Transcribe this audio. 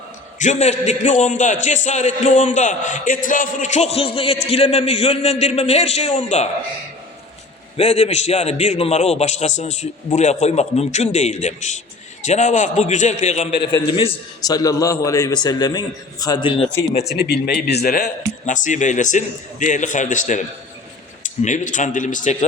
Cömertlik mi onda, cesaret mi onda, etrafını çok hızlı etkileme mi, yönlendirme mi, her şey onda. Ve demiş yani bir numara o, başkasını buraya koymak mümkün değil demiş. Cenab-ı Hak bu güzel Peygamber Efendimiz sallallahu aleyhi ve sellemin kadrini, kıymetini bilmeyi bizlere nasip eylesin değerli kardeşlerim. Mevlüt kandilimiz tekrar.